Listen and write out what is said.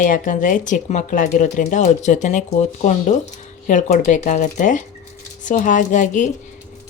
ಯಾಕಂದರೆ ಚಿಕ್ಕ ಮಕ್ಕಳಾಗಿರೋದ್ರಿಂದ ಅವ್ರ ಜೊತೆನೇ ಕೂತ್ಕೊಂಡು ಹೇಳ್ಕೊಡ್ಬೇಕಾಗತ್ತೆ. ಸೊ ಹಾಗಾಗಿ.